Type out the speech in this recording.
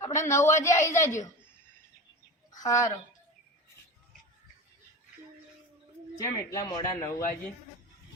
આપણે 9 વાગે આવી જાજો. હારો. કેમ એટલા મોડા 9 વાગે?